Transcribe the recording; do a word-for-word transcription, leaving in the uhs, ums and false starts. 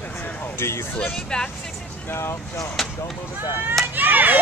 Do you flip? Should I move back six inches? No, don't. Don't move it back.